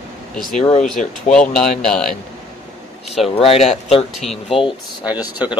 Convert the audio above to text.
0, 0, 12.99. So right at 13 volts. I just took it